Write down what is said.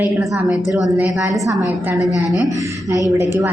കഴിക്കുന്ന സമയത്ത് ഒരു 1:15 സമയത്താണ് ഞാൻ ഇവിടേക്ക്.